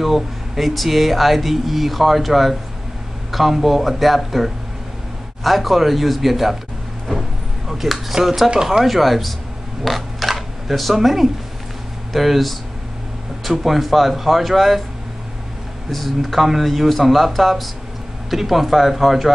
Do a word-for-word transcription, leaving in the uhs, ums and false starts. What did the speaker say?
A T A I D E hard drive combo adapter. I call it a U S B adapter. Okay, so the type of hard drives, wow, there's so many. There's a two point five hard drive. This is commonly used on laptops. three point five hard drive.